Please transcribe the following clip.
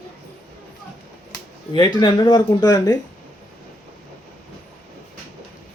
1800 వరకు ఉంటుందండి.